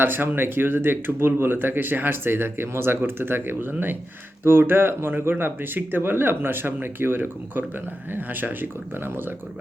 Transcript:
সামনে কেউ যদি একটু ভুল বলে থাকে, সে হাসতেই থাকে, মজা করতে থাকে, বুঝেন নাই? তো ওটা মনে করেন আপনি শিখতে পারলে আপনার সামনে কেউ এরকম করবে না, হ্যাঁ, হাসাহাসি করবে না, মজা করবে।